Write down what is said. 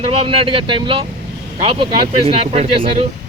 చంద్రబాబు నాయుడు గారి టైంలో కాపు కార్పొరేషన్ ఏర్పాటు చేశారు.